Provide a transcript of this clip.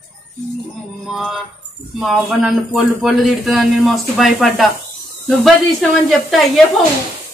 అమ్మా, మా అవ్వ నన్ను పొల్లు పొల్లు తిడుతుందని నేను మస్తు భయపడ్డా. నువ్వే తీసినావని చెప్తే అయ్యే పోవు.